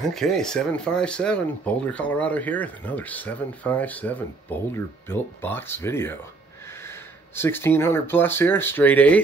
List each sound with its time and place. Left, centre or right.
0.1 s speech: centre
7.3 s speech: centre